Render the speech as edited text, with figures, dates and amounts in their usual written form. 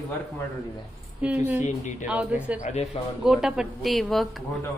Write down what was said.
Work ಮಾಡಿರೋದಿದೆ. In detail. ಹೌದು sir. ಅದೇ flower. Gota patti work. Gota.